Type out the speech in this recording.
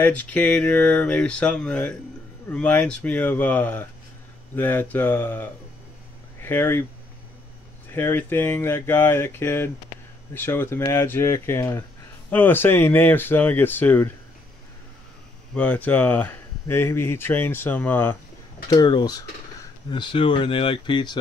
Educator, maybe something that reminds me of that Harry thing, that guy, that kid, the show with the magic, and I don't want to say any names because I'm going to get sued. But maybe he trained some turtles in the sewer and they like pizza.